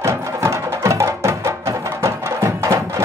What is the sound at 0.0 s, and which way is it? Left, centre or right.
Music, right.